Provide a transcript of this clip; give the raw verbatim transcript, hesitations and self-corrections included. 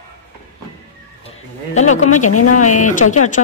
Đó là có mấy chuyện này nói cho cho cho.